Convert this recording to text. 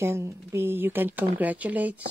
You can congratulate.